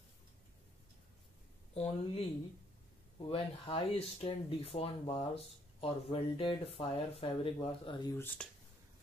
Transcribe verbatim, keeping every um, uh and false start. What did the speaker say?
Only when high strength deformed bars or welded fire fabric bars are used.